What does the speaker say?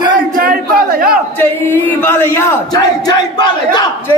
Jai Balayya, Jai Balayya, Jai Jai Balayya.